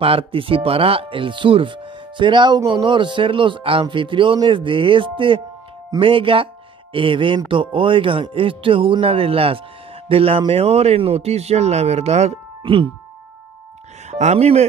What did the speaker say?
participará el surf. Será un honor ser los anfitriones de este mega evento. Oigan, esto es una de las mejores noticias, la verdad. A mí